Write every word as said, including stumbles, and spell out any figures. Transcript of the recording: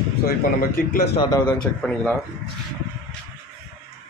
So இப்போ நம்ம கிக்கில் start ஆகுதான்னு செக் பண்ணிக்கலாம்.